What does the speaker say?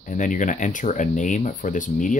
And then you're going to enter a name for this media.